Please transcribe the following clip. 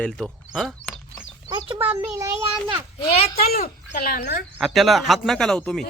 जाईल तो. हा. माझी मम्मी नाही येणार. ए तनू, चला ना. त्याला हात नका लावू तुम्ही.